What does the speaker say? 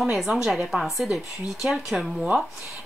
Maison que j'avais pensé depuis quelques mois.